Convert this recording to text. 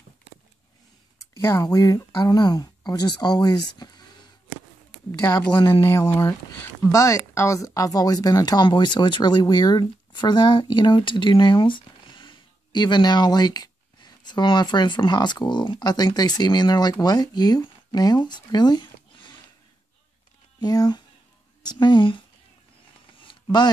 Yeah, I don't know. I was just always dabbling in nail art. But I've always been a tomboy, so it's really weird for that, you know, to do nails. Even now, like, some of my friends from high school, I think they see me and they're like, what? You? Nails? Really? Yeah, it's me. But